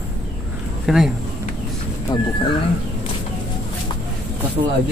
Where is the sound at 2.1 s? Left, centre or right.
Centre.